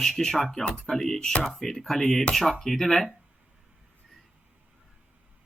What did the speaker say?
H2, şah G6, kale G2, şah F7, kale G7, şah G7 ve